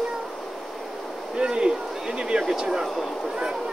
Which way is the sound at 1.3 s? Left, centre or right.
Right.